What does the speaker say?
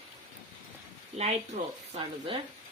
Light rose ആണിത്.